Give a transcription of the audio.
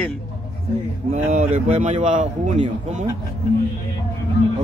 Sí. No, después de mayo va junio. ¿Cómo es?